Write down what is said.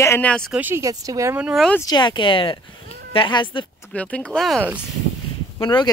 And now Skoshi gets to wear Monroe's jacket that has the built-in gloves. Monroe